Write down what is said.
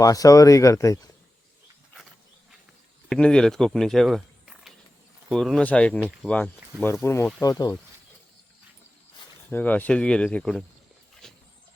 वासावरही करतायत. साईडने गेलेत कोपणीच्या बघा, पूर्ण साईडने बांध भरपूर मोठा होता होत. हे बघा, असेच गेलेत इकडून.